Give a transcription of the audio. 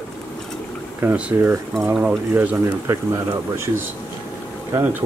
Kind of see her. Well, I don't know, you guys aren't even picking that up, but she's kind of